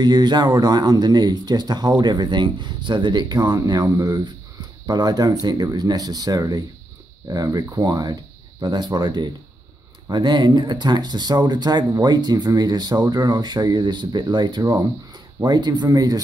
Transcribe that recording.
use Araldite underneath just to hold everything so that it can't now move, but I don't think that was necessarily required, but that's what I did. I then attached the solder tag, waiting for me to solder, and I'll show you this a bit later on, waiting for me to